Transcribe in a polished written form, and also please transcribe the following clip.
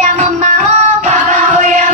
मम्मा हो, बाबा हो या।